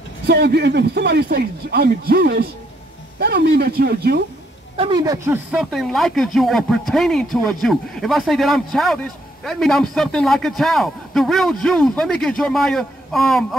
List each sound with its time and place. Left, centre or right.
0.3 s speech: right
4.7 s speech: right; by 13.6 s centre